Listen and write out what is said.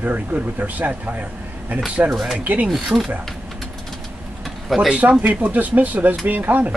Very good with their satire and etc. and getting the truth out. But some people dismiss it as being comedy.